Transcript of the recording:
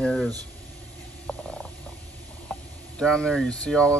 Here is down there, you see all